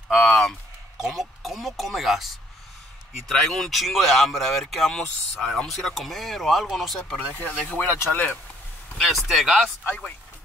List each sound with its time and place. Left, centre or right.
0.1 s speech: centre
7.3 s speech: left
8.9 s speech: centre
9.8 s speech: centre